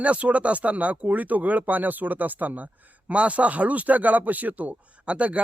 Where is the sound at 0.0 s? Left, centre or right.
Right.